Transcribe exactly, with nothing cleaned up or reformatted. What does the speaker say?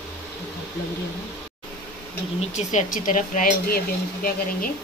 भाप लग रही है ना। देखिए नीचे से अच्छी तरह फ्राई हो गई। अभी हम इसको क्या करेंगे,